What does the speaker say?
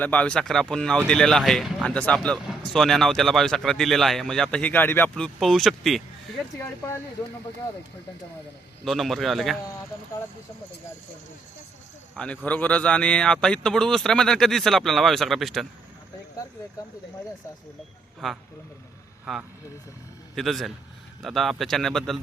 2211 आपण नाव दिलेलं आहे आणि तसं आपलं सोन्या नाव त्याला 2211 दिलेलं आहे. म्हणजे आता ही गाडी बी आपली पळू शकते. तिकडची गाडी पळाली, 2 नंबर केला होता एक फलटणच्या मैदानात. 2 नंबर आलं का? आगामी काळात बी 100% गाडी पळून. आणि खरोखरच आणि आता इथनं पुढे दुसऱ्या मैदान कधी दिसेल आपल्याला 2211 पिस्टन? आता 1 तारखेला एक काम तिथे मैदान सासवडला. पुरंदरमध्ये. तिथेच दिसेल. तिथंच झालं. दादा, आपल्या चॅनलबद्दल.